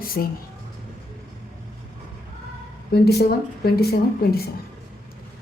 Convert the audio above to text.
Same 27, 27, 27.